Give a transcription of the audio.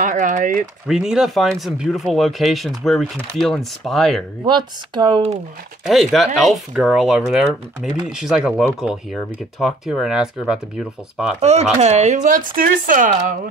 Right. We need to find some beautiful locations where we can feel inspired. Let's go. Hey, that elf girl over there, maybe she's like a local here. We could talk to her and ask her about the beautiful spots. Like okay, let's do so.